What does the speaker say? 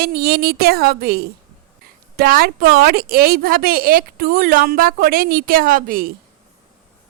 নিয়ে নিতে হবে। তারপর এইভাবে একটু লম্বা করে নিতে হবে।